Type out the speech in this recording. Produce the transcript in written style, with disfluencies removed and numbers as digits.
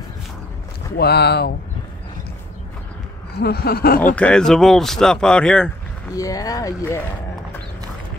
Wow. All kinds of old stuff out here. Yeah.